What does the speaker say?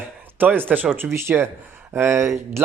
To jest też oczywiście dla